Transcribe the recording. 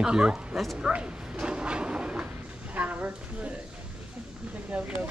Thank you. That's great. Timer. Look, the go-go.